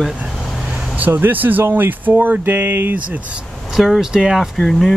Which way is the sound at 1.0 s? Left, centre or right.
Right.